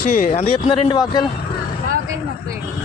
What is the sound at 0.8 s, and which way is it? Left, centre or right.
Speech, centre.